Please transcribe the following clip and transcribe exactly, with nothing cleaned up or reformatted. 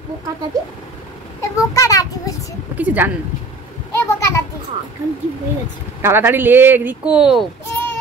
বোকা দাদি, এ বোকা দাদি বলছে। কিছু জান না। এ বোকা দাদি। এখন কি হয়ে গেছে? তাড়াতাড়ি লেখ রিকো।